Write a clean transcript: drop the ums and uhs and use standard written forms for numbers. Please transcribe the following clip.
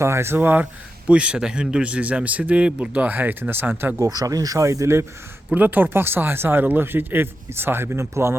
Sahəsi var. Bu hissədə hündür zirzəmisidir. Burada həyətində sanitar qovşağı inşa edilib. Burada torpaq sahəsi ayrılıb ki, ev sahibinin planı.